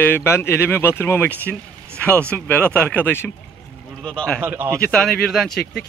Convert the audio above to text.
Ben elimi batırmamak için sağ olsun Berat arkadaşım. Burada da iki tane birden çektik.